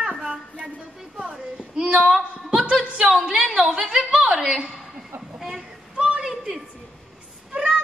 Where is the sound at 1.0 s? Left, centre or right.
Centre.